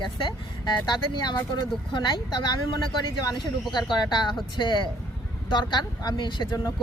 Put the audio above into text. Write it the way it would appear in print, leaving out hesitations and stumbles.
গেছে, তাদের নিয়ে আমার কোনো দুঃখ নাই। তবে আমি মনে করি যে মানুষের উপকার করাটা হচ্ছে দরকার, আমি সেজন্য।